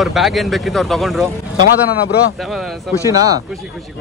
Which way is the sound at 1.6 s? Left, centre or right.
Left.